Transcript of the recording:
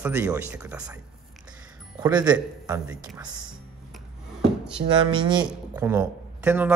さで用意してください。これで編んでいきます。ちなみにこの手の